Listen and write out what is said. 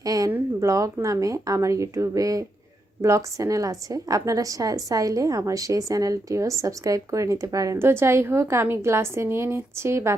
Blog নামে আমার ইউটিউবে ব্লগ চ্যানেল আছে, আপনারা চাইলে আমার সেই চ্যানেলটিও সাবস্ক্রাইব করে নিতে পারেন। তো যাই হোক, আমি গ্লাসে নিয়ে নিচ্ছি।